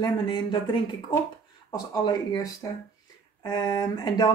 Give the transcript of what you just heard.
Lemon in. Dat drink ik op als allereerste. En dan.